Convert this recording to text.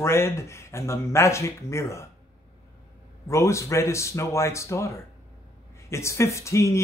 Red and the Magic Mirror. Rose Red is Snow White's daughter. It's 15